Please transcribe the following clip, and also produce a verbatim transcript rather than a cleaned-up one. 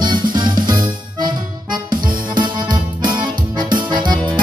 (no speech)